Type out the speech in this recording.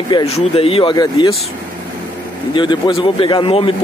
Ajuda aí, eu agradeço. Entendeu? Depois eu vou pegar nome.